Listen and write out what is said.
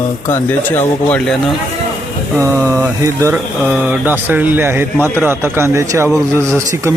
कांद्याची आवक वाढल्यानं हे दर ढासळलेले आहेत. मात्र आता कांद्याची आवक जशी कमी.